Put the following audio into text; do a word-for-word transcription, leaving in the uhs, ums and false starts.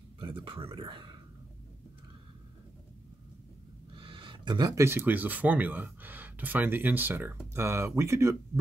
By the perimeter. And that basically is the formula to find the incenter. Uh, we could do it.